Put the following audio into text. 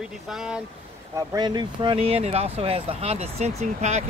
Redesigned, brand new front end. It also has the Honda Sensing package.